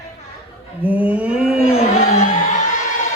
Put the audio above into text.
อืม